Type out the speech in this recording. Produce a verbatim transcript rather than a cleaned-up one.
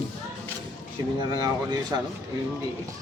Seminar na nga ako dito sa ano, yung hindi.